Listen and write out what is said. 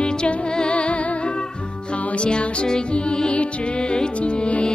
针，好像是一支箭。